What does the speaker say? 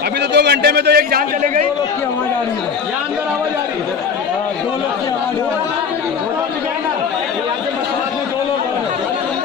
अभी तो 2 घंटे में तो एक जान चले गई। दो लोग की आवाज आ रही है यहाँ अंदर, आवाज आ रही है। दो लोग की आवाज आ रही है। दो लोग।